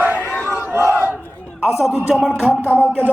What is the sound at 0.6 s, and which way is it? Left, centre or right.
Battle cry, right.